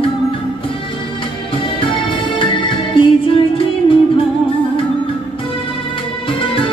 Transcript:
而在天堂。